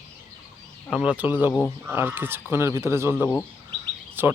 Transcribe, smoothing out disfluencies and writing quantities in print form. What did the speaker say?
আমরা চলে যাব, আর কিছুক্ষণের ভিতরে চলে যাব।